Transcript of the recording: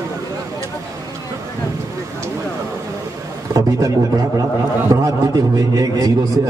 अभी तक वो बढ़ा देते हुए 1-0 से।